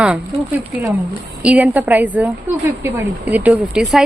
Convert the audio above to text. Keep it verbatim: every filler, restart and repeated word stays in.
Two ఫిఫ్టీలో ఉంది. ఇది ఎంత price? Two fifty పడి. ఇది టూ ఫిఫ్టీ.